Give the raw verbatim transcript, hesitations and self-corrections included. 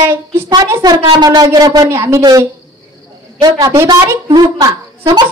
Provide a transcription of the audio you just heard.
स्थानीय सरकारमा लगेर पनि हामीले एउटा व्यवहारिक रूपमा समस्या।